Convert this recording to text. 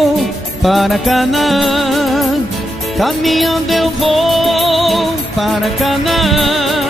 Para Canaã, caminhando eu vou para Canaã.